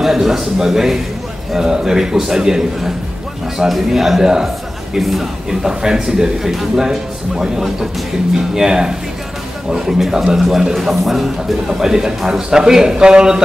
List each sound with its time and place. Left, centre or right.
0.0 s a man's voice: centre